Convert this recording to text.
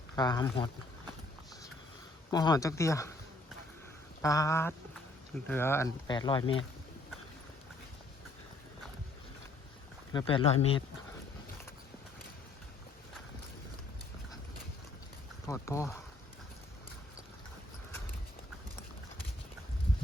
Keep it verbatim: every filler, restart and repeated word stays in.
กาหำหด มาหอดจักเทีย ปาด เหลืออันแปดร้อยเมตร เหลือแปดร้อยเมตร โพดโพ